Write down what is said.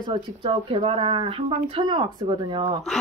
직접 개발한 한방 천연 왁스거든요.